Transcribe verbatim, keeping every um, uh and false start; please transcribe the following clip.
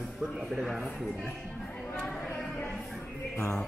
අපිට ගාණක් තියෙනවා.